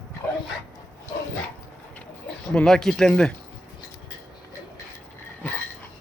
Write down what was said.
Bunlar kilitlendi.